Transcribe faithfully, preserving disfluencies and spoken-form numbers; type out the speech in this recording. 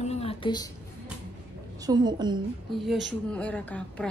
Ngadus. Sumuken. Iya, sumuke ra kaprah.